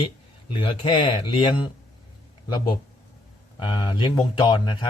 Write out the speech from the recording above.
เหลือแค่เลี้ยง ระบบ เลี้ยงวงจรนะครับ